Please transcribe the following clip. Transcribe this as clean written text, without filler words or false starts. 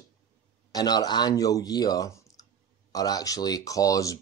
in our annual year are actually caused